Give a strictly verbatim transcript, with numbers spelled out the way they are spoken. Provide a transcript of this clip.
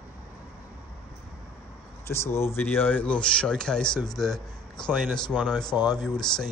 Just a little video, a little showcase of the cleanest one oh five you would have seen.